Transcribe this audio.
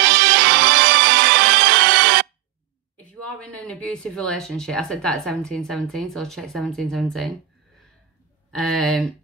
If you are in an abusive relationship, I said that 1717, so check 1717.